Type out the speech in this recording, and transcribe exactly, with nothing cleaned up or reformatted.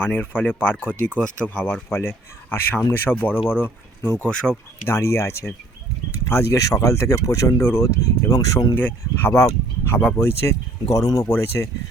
বানের ফলে পাড় ক্ষতিগ্রস্ত হওয়ার ফলে। আর সামনে সব বড় বড় নৌকো সব দাঁড়িয়ে আছে। আজকে সকাল থেকে প্রচণ্ড রোদ এবং সঙ্গে হাওয়া হাওয়া বইছে, গরমও পড়েছে।